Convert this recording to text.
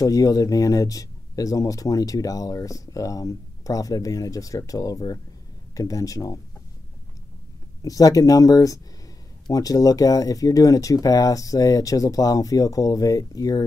Yield advantage is almost $22. Profit advantage of strip till over conventional. The second numbers I want you to look at, if you're doing a two-pass, say a chisel plow and field cultivate, your